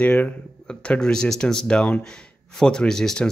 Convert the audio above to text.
There, third resistance down, fourth resistance.